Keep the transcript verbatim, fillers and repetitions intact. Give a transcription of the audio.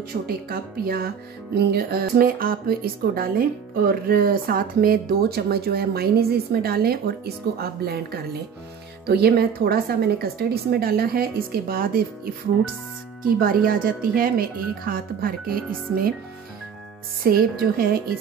छोटे कप या इसमें आप इसको डालें और साथ में दो चम्मच जो है मायोनीज इसमें डालें और इसको आप ब्लेंड कर लें। तो ये मैं थोड़ा सा मैंने कस्टर्ड इसमें डाला है। इसके बाद फ्रूट्स की बारी आ जाती है। मैं एक हाथ भर के इसमें सेब जो है इस।